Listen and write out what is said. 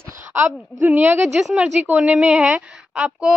आप दुनिया के जिस मर्जी कोने में हैं, आपको।